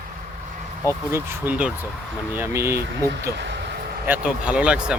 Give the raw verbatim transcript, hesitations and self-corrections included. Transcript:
অপরূপ সৌন্দর্য, মানে আমি মুগ্ধ, এত ভালো লাগছে।